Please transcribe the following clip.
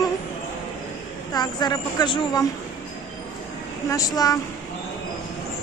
Так, зараз покажу вам. Нашла.